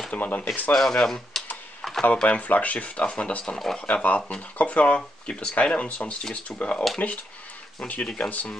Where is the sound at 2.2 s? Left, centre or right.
Left.